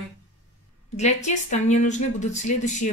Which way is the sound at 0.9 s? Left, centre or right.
Centre.